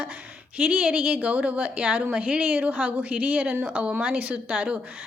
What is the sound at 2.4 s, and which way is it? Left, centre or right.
A woman's voice, right.